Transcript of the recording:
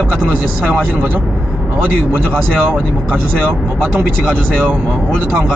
같은 거 이제 사용하시는 거죠. 어디 먼저 가세요. 어디 뭐 가주세요. 뭐 빠통비치 가주세요. 뭐 올드타운.